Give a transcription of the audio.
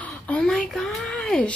Oh my gosh.